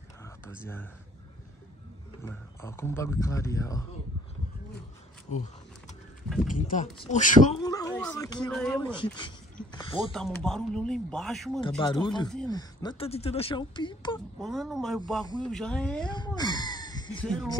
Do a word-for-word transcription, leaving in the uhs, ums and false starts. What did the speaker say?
Rapaziada. Ó, como o bagulho clareia, ó. Ó. Quem tá? O show na rua aqui, ó. Aqui. Pô, tá um barulhão lá embaixo, mano. Tá barulho? Tá fazendo? Nós tá tentando achar o pipa. Mano, mas o bagulho já é, mano. Isso é louco.